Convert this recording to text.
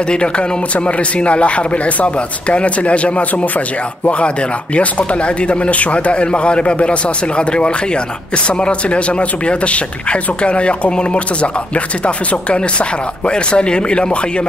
الذين كانوا متمرسين على حرب العصابات. كانت الهجمات مفاجئة وغادرة ليسقط العديد من الشهداء المغاربة برصاص الغدر والخيانة. استمرت الهجمات بهذا الشكل، حيث كان يقوم المرتزقة باختطاف سكان الصحراء وإرسالهم إلى مخيمات.